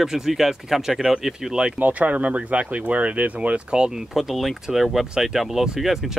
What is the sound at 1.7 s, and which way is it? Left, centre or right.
Speech, right.